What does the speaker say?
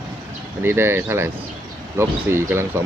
อันนี้ได้เท่าไหร่ ลบ4กำลัง2